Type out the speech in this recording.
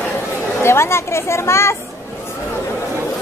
Te van a crecer más.